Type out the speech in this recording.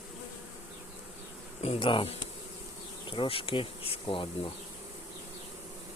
Да, трошки складно.